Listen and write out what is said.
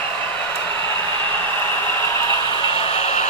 (no speech)